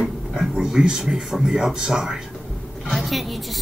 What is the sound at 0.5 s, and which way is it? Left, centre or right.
A woman's voice, centre.